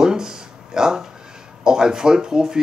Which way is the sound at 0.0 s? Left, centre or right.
Centre.